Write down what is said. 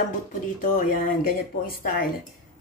Lambot po dito. Yan, ganyan po ang style.